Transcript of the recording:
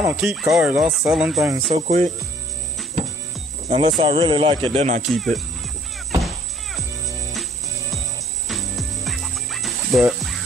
I don't keep cars. I'll sell them things so quick. Unless I really like it, then I keep it. But